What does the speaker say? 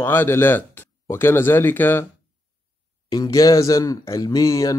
المعادلات، وكان ذلك إنجازا علميا.